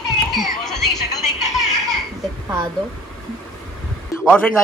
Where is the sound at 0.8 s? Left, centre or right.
Left.